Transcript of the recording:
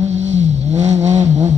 (no speech)